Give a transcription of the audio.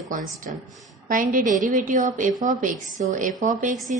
Constant. Find the derivative of f of x. So f of x is